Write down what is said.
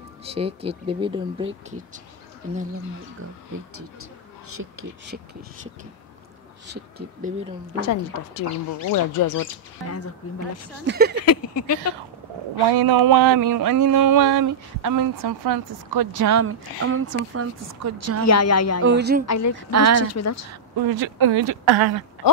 Shake it, baby, don't break it. And I let my girl hate it. Shake it, shake it, shake it. Shake it, baby, don't break Acha nitafutie wimbo. Wewe unajua zote. Naanza kuimba alafu. One you know want me, one you know want me. I'm in San Francisco, Jammy. I'm in San Francisco, Jammy. Yeah. Uju, I like, you teach me that. Uju, Uju, Anna.